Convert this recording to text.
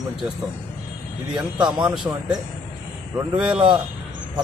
చేస్తోంది. ఇది ఎంత అమానుషం అంటే 2000.